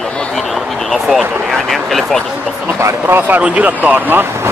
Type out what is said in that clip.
No video, no video, no foto, neanche le foto si possono fare. Prova a fare un giro attorno.